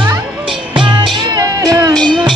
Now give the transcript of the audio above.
Hare Rama.